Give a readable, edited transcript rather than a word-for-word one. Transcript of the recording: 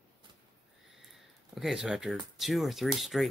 Okay, so after 2 or 3 straight